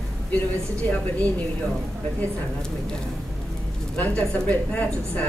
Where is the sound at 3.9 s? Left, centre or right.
Left.